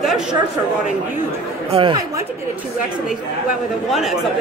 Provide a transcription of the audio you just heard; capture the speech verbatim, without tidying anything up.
Those shirts are running huge. Uh, I went to get a two X and they went with a one X.